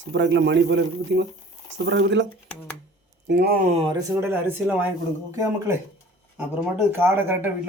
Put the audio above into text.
சூப்பராக இருக்குல்ல? மணி போல் இருக்குது பார்த்தீங்களா? சூப்பராக இருக்குது பார்த்தீங்களா? நீங்களும் ரேஷன் கடையில் அரிசியெல்லாம் வாங்கி கொடுங்க. ஓகே மக்களே? அப்புறமாட்டு கார்டை கரெக்டாக வீட்டில்.